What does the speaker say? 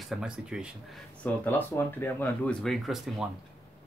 My situation. So the last one today I'm going to do is a very interesting one.